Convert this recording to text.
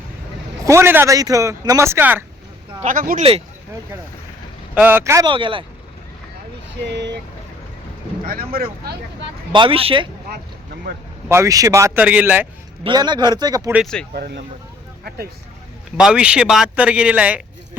कोण आहे दादा इथं? नमस्कार काका, कुठले? काय भाव गेलाय? काय नंबर आहे? 2200. नंबर. 2272 गेलाय. बियाणं घरचं आहे का पुढेच आहे? नंबर. 2272 गेलेला आहे.